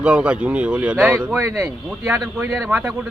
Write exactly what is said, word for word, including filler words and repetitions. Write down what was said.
અગાઉ કાંઈ જૂની ઓલી અદાવત હતી? નહીં, કોઈ નહીં. હું ત્યાં કોઈ માથાકૂટ.